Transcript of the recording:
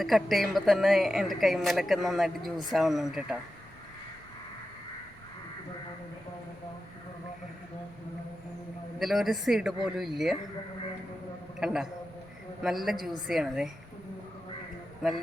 Cut ചെയ്യുമ്പോൾ തന്നെ എന്റെ കൈമേലൊക്കെ നന്നായിട്ട് ജ്യൂസ് ആവുന്നുണ്ട് കേട്ടോ. ഇതിലൊരു സീഡ് പോലും ഇല്ല. കണ്ട, നല്ല ജ്യൂസിയാണതേ. നല്ല.